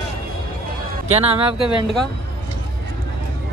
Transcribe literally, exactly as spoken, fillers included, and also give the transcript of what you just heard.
क्या नाम है आपके बैंड का?